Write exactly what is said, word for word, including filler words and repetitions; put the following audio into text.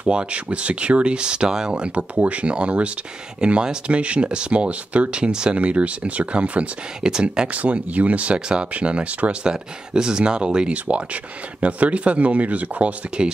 Watch with security, style, and proportion on a wrist, in my estimation, as small as thirteen centimeters in circumference. It's an excellent unisex option, and I stress that this is not a ladies' watch. Now, thirty-five millimeters across the case.